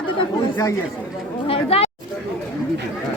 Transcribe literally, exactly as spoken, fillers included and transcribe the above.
ওই যাই আছে। হ্যাঁ, যাই।